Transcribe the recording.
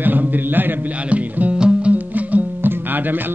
Alhamdulillahi rabbil alamina. Adama.